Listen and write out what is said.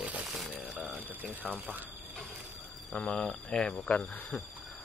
Cacing merah, cacing sampah. Nama bukan.